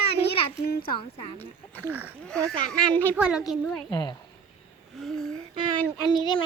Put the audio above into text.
อันนี้แหละ1 2 3 ตัวสามอันให้พ่อเรากินด้วย เออ อันนี้ได้ไหม